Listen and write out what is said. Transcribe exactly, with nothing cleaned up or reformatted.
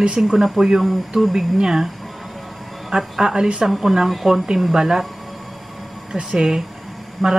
Alisin ko na po yung tubig niya at aalisan ko ng konting balat kasi.